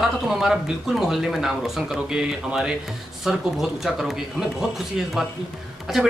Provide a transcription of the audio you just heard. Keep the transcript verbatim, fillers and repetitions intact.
था तुम हमारा बिल्कुल मोहल्ले में नाम रोशन करोगे, हमारे सर को बहुत ऊंचा करोगे, हमें बहुत खुशी है इस बात की। अच्छा।